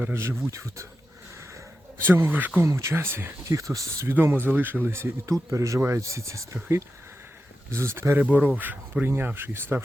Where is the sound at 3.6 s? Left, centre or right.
Right.